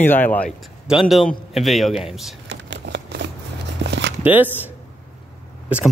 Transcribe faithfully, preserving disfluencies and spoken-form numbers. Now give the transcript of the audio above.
Things I like: Gundam and video games. This is